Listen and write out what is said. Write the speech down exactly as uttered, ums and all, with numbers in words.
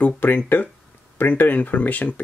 To printer, printer information page.